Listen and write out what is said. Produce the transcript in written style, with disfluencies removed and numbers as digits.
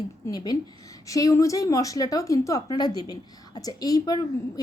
নেবেন, সেই অনুযায়ী মশলাটাও কিন্তু আপনারা দেবেন। আচ্ছা, এইবার।